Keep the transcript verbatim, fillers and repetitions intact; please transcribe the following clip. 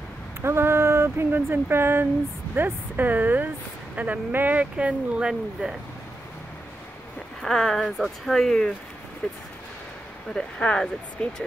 Hello, penguins and friends. This is an American linden. It has, I'll tell you it's what it has, its features.